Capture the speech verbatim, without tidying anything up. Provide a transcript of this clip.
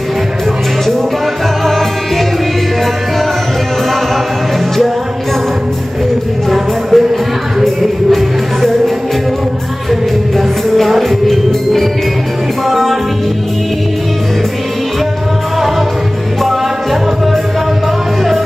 Coba Dewi katakan, jangan, Dewi jangan begitu. Senyum, senyumlah selalu. Manis riang, wajah bertambah.